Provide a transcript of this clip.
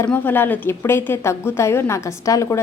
కర్మఫలాలు ఎప్పుడైతే తగ్గుతాయో నా కష్టాలు కూడా.